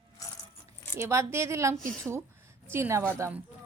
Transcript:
এবার দিয়ে দিলাম কিছু বাদাম।